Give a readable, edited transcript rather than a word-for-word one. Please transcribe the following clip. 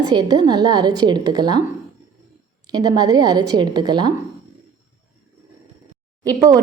சேர்த்து நல்லா அரைச்சி எடுத்துக்கலாம். இந்த மாதிரி அரைச்சி எடுத்துக்கலாம். இப்போ ஒரு